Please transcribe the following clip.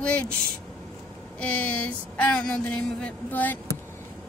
Which is, I don't know the name of it, but.